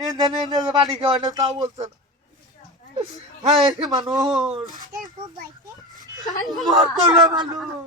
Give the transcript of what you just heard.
এনে এনে পানি খাওয়াই না, তাও বলছে না। হ্যাঁ মানুষ মরতো না মানুষ।